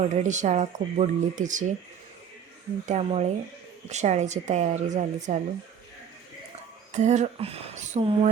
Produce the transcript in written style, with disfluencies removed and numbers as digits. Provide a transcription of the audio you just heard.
Already शाळा खूप बुडली तिची, त्यामुळे शाळेची तयारी झाली चालू. तर सोमवारी.